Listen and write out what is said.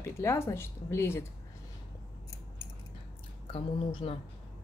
Петля, значит, влезет кому нужно.